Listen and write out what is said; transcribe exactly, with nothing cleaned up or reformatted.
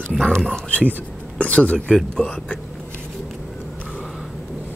Mama, she's, this is a good book.